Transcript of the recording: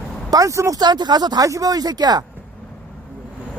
빤스 목사한테 가서 다 휘어, 이 새끼야.